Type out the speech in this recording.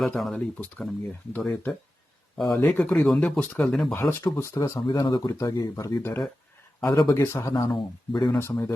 ಜಾಲತಾಣದಲ್ಲಿ ಈ ಪುಸ್ತಕ ನಿಮಗೆ ದೊರೆಯುತ್ತೆ. ಲೇಖಕರು ಇದೊಂದೇ ಪುಸ್ತಕ ಅಲ್ಲದೆ ಬಹಳಷ್ಟು ಪುಸ್ತಕ ಸಂವಿಧಾನದ ಕುರಿತಾಗಿ ಬರೆದಿದ್ದಾರೆ. ಅದರ ಬಗ್ಗೆ ಸಹ ನಾನು ಬಿಡುವಿನ ಸಮಯದಲ್ಲಿ.